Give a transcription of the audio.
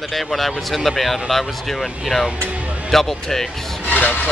The day when I was in the band and I was doing, you know, double takes, you know,